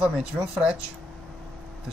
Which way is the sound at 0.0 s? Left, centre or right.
Centre.